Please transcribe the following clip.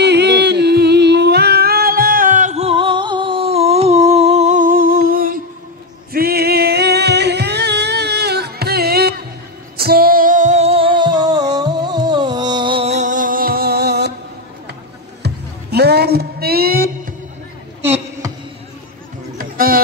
وله فيه اختصاص.